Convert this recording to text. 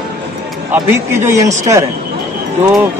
अभी के जो यंगस्टर हैं, जो।